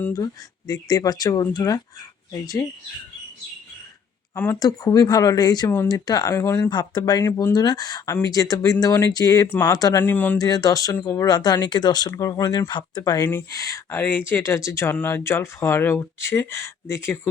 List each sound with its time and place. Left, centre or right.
0.7 s speech: left
4.6 s speech: left
5.6 s speech: left
5.9 s speech: left
6.3 s speech: left
6.6 s speech: left
10.0 s speech: left
10.3 s speech: left
11.3 s speech: left
12.1 s speech: left
13.2 s speech: left
14.0 s speech: left